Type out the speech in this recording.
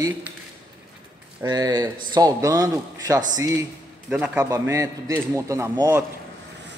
Soldando o chassi, dando acabamento, desmontando a moto.